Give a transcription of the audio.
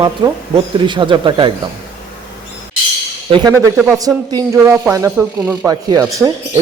মাত্র 32,000 টাকা একদম। এখানে দেখতে পাচ্ছেন 3 জোড়া পাইনাপেল কুনুর পাখি আছে।